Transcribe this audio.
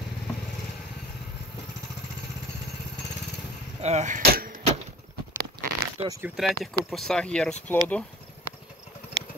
Трошки в третіх корпусах є розплоду.